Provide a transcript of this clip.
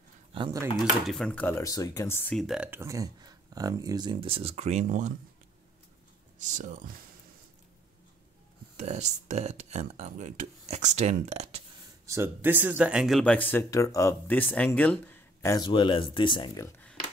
I'm going to use a different color so you can see that. Okay, I'm using this is green one. So that's that, and I'm going to extend that. So this is the angle bisector of this angle as well as this angle.